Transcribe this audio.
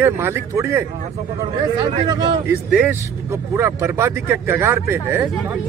मालिक थोड़ी है। इस देश को पूरा बर्बादी के कगार पे है।